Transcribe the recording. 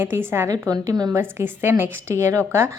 అయితే ఈసారి 20 మెంబర్స్కి ఇస్తే నెక్స్ట్ ఇయర్ ఒక